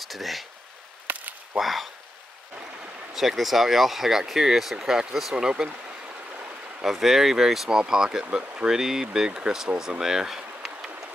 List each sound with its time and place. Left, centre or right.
0.0 s speech: centre
1.0 s chop: right
1.6 s speech: centre
3.1 s speech: centre
6.0 s stream: right
6.8 s speech: centre
8.7 s speech: centre
9.8 s a sound: centre